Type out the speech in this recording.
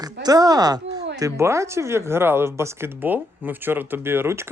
Та, ти бачив, як грали в баскетбол? Ми вчора тобі ручка.